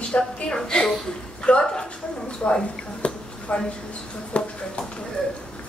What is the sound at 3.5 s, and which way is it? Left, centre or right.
Speech, left.